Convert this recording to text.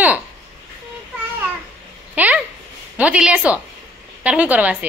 હે મોતી લેશો? તાર શું કરવા છે?